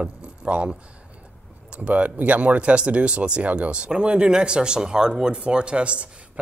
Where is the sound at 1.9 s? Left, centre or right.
Right.